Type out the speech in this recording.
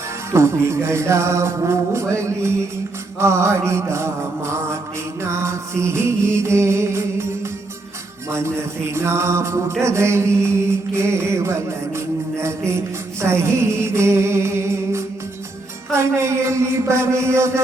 ತುಟಿಗಳ ಹೂವಲಿ ಆಡಿದ ಮಾತಿನ ಸಿಹಿಯಿದೆ, ಮನಸ್ಸಿನ ಪುಟದಲ್ಲಿ ಕೇವಲ ನಿನ್ನದೇ ಸಹಿದೆ. ಹಣೆಯಲ್ಲಿ ಬರೆಯದ.